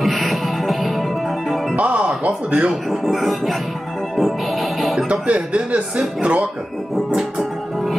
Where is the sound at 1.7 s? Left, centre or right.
Right.